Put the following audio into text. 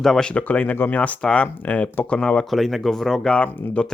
Udała się do kolejnego miasta, pokonała kolejnego wroga. Do